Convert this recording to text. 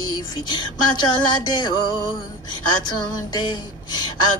Máṣọ́ládé o, Àtúndé.